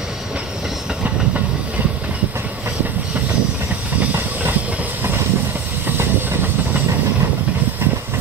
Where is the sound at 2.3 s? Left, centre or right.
Right.